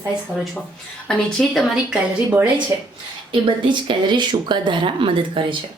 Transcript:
Exercise કરો છો અને જે તમારી કેલરી બળે છે એ બધી જ કેલરી સૂકા ધારા મદદ કરે છે.